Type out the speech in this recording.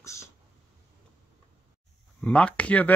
Machiavelli.